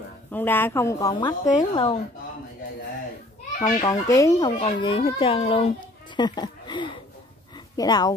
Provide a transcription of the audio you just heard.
Honda không còn mắt kiến luôn. Không còn kiến, không còn gì hết trơn luôn. Cái đầu.